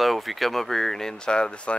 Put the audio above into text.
So if you come up here and inside of this thing,